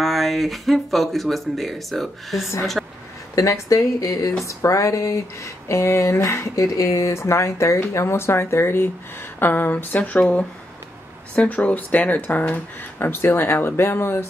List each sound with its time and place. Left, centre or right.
0.0 s speech: centre
2.8 s a sound: centre
3.3 s speech: left
11.3 s speech: left